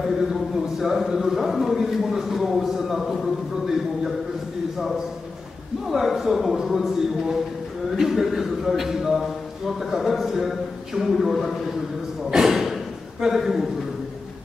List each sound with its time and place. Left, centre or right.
0.3 s a man's voice: centre
5.9 s speech: centre
12.3 s a sound: centre